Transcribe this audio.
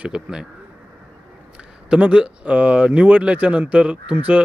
शकत नाही. तर मग निवडल्याच्या नंतर तुमचं.